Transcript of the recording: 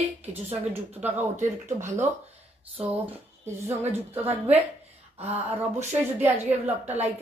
কিছুর সঙ্গে যুক্ত থাকা অতিরিক্ত ভালো, সো কিছুর সঙ্গে যুক্ত থাকবে। আর অবশ্যই যদি আজকের ব্লগটা লাইক